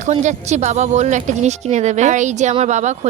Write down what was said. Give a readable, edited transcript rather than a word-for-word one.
এখন যাচ্ছি, বাবা বললো একটা জিনিস কিনে দেবে। আর এই যে আমার বাবা।